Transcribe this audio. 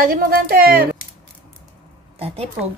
Lagi mo ganter. Tatay Pogi.